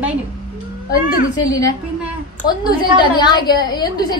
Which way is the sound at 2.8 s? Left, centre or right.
Centre.